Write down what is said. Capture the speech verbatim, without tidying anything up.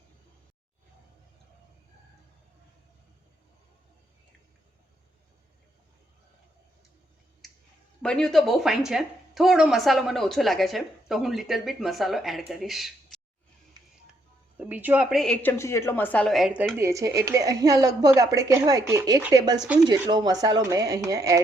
બન્યું તો બહુ ફાઇન છે. થોડો મસાલો મને ઓછો લાગે છે, તો હું લિટલ બીટ મસાલો એડ કરીશ. તો બીજો આપણે એક ચમચી જેટલો મસાલો એડ કરી દઈએ છીએ, એટલે અહીંયા લગભગ આપણે કહેવાય કે એક ટેબલ સ્પૂન જેટલો મસાલો મેં અહીંયા એડ.